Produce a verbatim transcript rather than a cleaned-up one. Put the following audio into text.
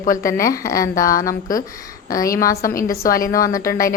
അതേപോലെ തന്നെ എന്താ നമുക്ക് ഈ മാസം ഇൻഡസ് വാലിയിൽ നിന്ന് വന്നിട്ടുണ്ടായിന്.